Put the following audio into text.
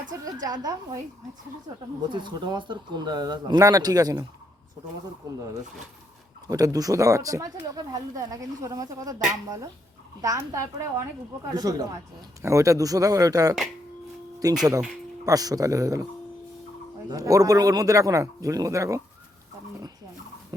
মাছের যা দাম ওই মাছের ছোট মাছ। বলছি ছোট মাছ তোর কম দামে বেচলাম। না না, ঠিক আছে, না। ছোট মাছের কম দামে বেচলাম। ওইটা 200 দাও। আচ্ছা। ছোট মাছের লোকে ভ্যালু দেয় না, কিন্তু ছোট মাছের কত দাম বলো? দাম তারপরে অনেক উপকার ছোট 200 গ্রাম। মাছের। হ্যাঁ, ওইটা 200 দাও আর ওইটা 300 দাও, 500 তাহলে হয়ে গেল। ওর উপরে, ওর মধ্যে রাখো না, ঝুড়ির মধ্যে রাখো। সব নিচ্ছি আমি।